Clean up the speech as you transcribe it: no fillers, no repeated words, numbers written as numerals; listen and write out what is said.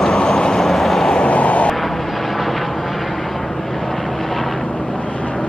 (no speech)